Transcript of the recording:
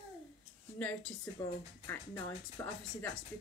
noticeable at night, but obviously that's